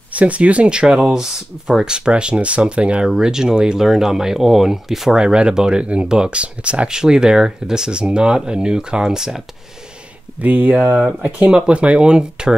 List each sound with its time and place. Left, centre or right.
0.1 s speech: right; by 5.1 s centre
5.1 s speech: centre
10.4 s speech: right
11.1 s speech: right